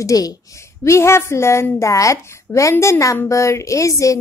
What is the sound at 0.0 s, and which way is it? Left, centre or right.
A woman's voice, left.